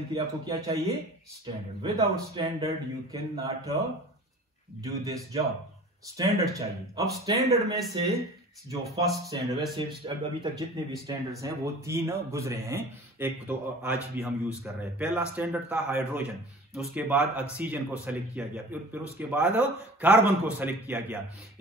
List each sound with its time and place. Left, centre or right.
0.1 s speech: centre
4.8 s speech: centre